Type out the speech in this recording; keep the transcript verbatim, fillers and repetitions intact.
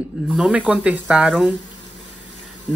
No me contestaron.